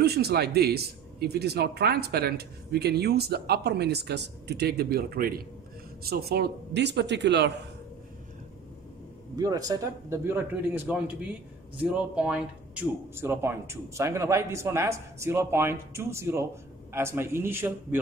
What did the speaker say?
Solutions like this, if it is not transparent, we can use the upper meniscus to take the burette reading. So for this particular burette setup, the burette reading is going to be 0.2, 0.2. So I'm going to write this one as 0.20 as my initial burette.